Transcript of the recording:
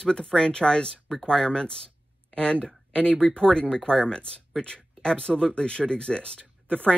With the franchise requirements and any reporting requirements, which absolutely should exist. The